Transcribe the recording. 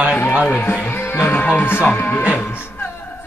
I would be. Knowing the whole song, it'd be ace.